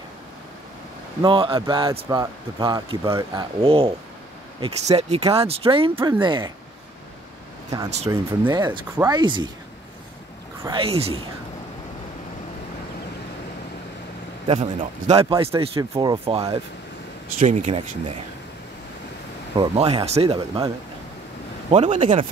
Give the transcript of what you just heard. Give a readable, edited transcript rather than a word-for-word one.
Not a bad spot to park your boat at all. Except you can't stream from there. Can't stream from there. That's crazy. Crazy. Definitely not. There's no PlayStation 4 or 5 streaming connection there. Or at my house either at the moment. I wonder when they're going to